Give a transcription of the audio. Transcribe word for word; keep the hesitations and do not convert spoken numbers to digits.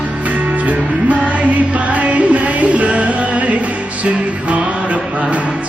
จะไม่ไปไหนเลย ฉันขอรับปาก